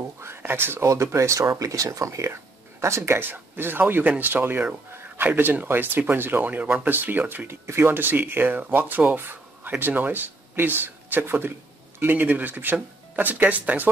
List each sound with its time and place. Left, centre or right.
0.2 s a sound: right
0.8 s speech: right
3.2 s speech: right